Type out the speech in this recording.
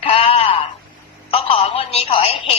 ค่ะ ก็ของวดนี้ขอให้เฮ